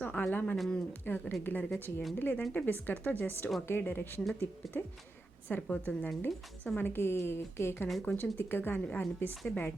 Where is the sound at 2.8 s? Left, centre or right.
Left.